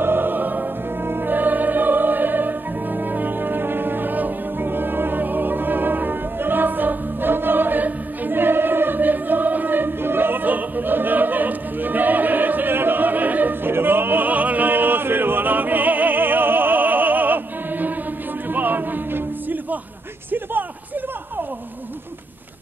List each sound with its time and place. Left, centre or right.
0.0 s music: right
13.7 s opera: right
18.5 s music: right